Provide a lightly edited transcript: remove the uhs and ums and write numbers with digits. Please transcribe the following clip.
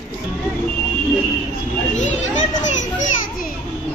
এটার মধ্যে এসি আছে।